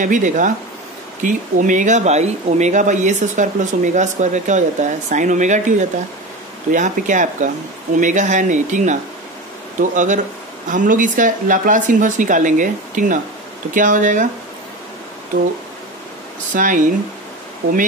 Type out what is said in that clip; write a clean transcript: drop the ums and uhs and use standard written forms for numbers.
अभी देखा कि omega by s square plus omega square का क्या हो जाता है, sine omega T हो जाता है। तो यहाँ पे क्या है आपका ओमेगा है नहीं, ठीक ना। तो अगर हम लोग इसका लाप्लास इन्वर्स निकालेंगे, ठीक ना, तो क्या हो जाएगा, तो साइन।